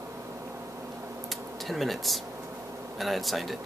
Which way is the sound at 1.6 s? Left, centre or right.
Centre.